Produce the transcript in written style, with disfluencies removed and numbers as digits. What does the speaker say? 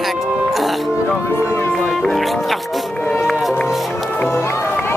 Yo, this thing is like.